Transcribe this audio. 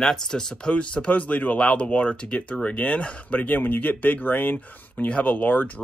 That's to supposedly to allow the water to get through again. But again, when you get big rain, when you have a large